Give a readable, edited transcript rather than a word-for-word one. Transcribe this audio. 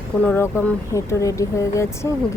কোনো রকম একটু রেডি হয়ে গেছি।